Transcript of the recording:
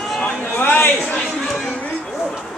On the way.